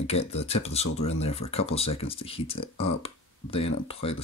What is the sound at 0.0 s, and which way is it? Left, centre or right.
Speech, centre.